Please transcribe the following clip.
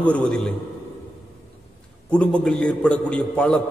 வருவதில்லை. குடும்பங்களில் ஏற்படக்கூடிய பல